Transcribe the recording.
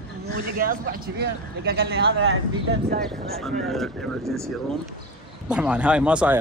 مو لقى اصبع كبير، لقى قال لي هذا في دم زايد. وصلنا emergency room. طبعا هاي ما صاير.